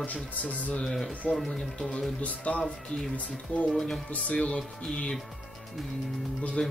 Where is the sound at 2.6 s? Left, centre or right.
Centre.